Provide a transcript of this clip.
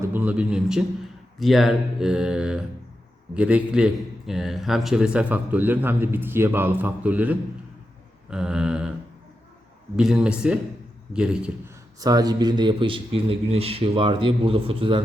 Bulunabilmem için diğer gerekli hem çevresel faktörlerin hem de bitkiye bağlı faktörlerin bilinmesi gerekir. Sadece birinde yapay ışık, birinde güneş ışığı var diye burada fotosentez